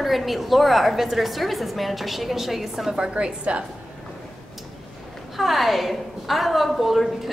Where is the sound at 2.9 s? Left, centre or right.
Right.